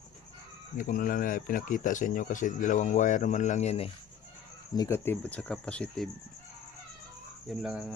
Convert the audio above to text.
Hindi ko na lang na pinakita sa inyo kasi dalawang wire naman lang yan eh. Negative at saka positive. Yun lang ang